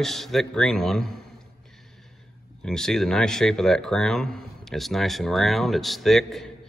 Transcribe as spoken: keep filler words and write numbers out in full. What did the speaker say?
Nice thick green one. You can see the nice shape of that crown. It's nice and round, it's thick.